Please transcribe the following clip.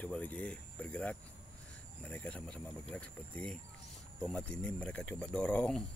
Coba lagi bergerak. Mereka sama-sama bergerak seperti tomat ini, mereka coba dorong.